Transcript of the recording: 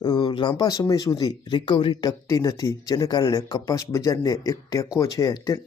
લાંબા સમય સુધી રિકવરી ટકતી નથી, જેના કારણે કપાસ બજારને એક ટેકો છે તે.